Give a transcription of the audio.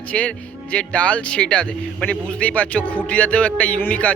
গাছের যে ডাল সেটাতে, মানে বুঝতেই পারছো খুঁটিটাতেও একটা ইউনিক।